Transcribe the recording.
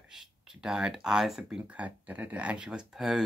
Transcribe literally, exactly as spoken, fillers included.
She died, eyes had been cut, da, da, da, and she was posed.